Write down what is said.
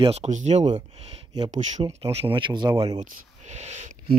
Вязку сделаю и опущу, потому что он начал заваливаться.